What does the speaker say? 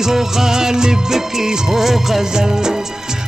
हो गालिब की हो गजल।